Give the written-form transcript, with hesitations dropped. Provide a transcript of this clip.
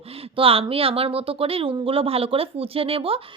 তো আমি আমার মতো করে রুমগুলো ভালো করে পুছে নেব।